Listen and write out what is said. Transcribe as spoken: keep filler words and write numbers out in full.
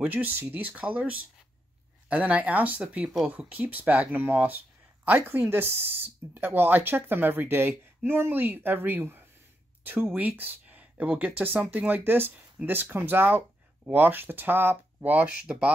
Would you see these colors? And then I asked the people who keep sphagnum moss, I clean this, well, I check them every day. Normally every two weeks, it will get to something like this. And this comes out, wash the top, wash the bottom.